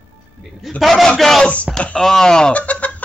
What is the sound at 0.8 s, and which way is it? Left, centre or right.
Speech, centre.